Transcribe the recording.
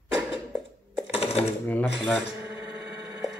Mình lắp vào đây.